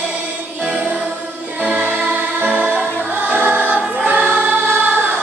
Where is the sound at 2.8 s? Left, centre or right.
Right.